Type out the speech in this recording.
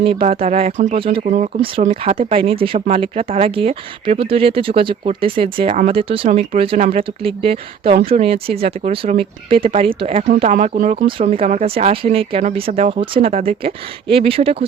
বা তারা এখন পর্যন্ত কোনো রকম শ্রমিক হাতে পায়নি, যেসব মালিকরা তারা গিয়ে প্রেপোদরিয়াতে যোগাযোগ করতেছে যে আমাদের তো শ্রমিক প্রয়োজন, আমরা তো ক্লিক ডে তো অংশ নিয়েছি যাতে করে শ্রমিক পেতে পারি, তো এখন তো আমার কোনো রকম শ্রমিক আমার কাছে আসেনি, কেন ভিসা দেওয়া হচ্ছে না তাদেরকে, এই বিষয়টা।